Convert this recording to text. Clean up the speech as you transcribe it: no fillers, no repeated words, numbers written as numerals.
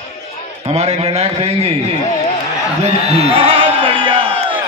हमारे निर्णायक देंगे। बहुत बढ़िया।